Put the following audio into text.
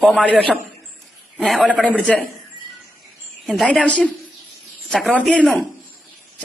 കോമാളി വേഷം, ഓലക്കടയും പിടിച്ച് എന്താ അതിന്റെ ആവശ്യം? ചക്രവർത്തിയായിരുന്നു.